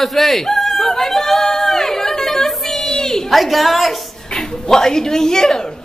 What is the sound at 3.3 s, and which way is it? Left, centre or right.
Speech, centre.